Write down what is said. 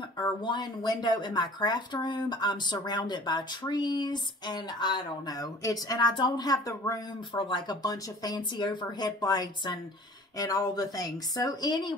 or one window in my craft room, I'm surrounded by trees, and I don't know. And I don't have the room for like a bunch of fancy overhead lights and all the things. So anyway,